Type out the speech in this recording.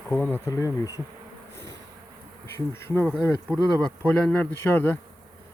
Kovan hatırlayamıyorsun. Şimdi şuna bak. Evet, burada da bak polenler dışarıda.